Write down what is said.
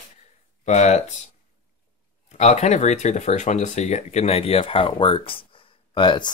But I'll kind of read through the first one just so you get an idea of how it works. But it's